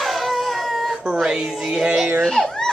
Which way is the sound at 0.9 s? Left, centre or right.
Centre.